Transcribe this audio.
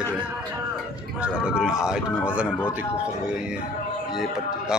माशाअल्लाह बकरी हाइट में वज़न में बहुत ही खूबसूरत लग रही है। ये पट्टी।